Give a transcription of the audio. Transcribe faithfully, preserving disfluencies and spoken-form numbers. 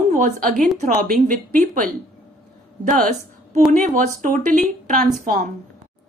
Was again throbbing with people. Thus, Pune was totally transformed.